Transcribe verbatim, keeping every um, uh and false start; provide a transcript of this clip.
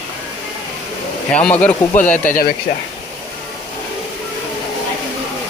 ह्या मगर खूपच आहे त्याच्यापेक्षा.